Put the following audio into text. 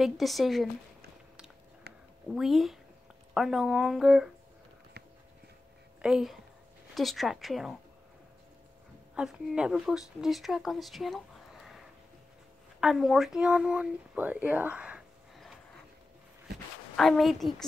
Big decision. We are no longer a diss track channel. I've never posted a diss track on this channel. I'm working on one, but yeah. I made the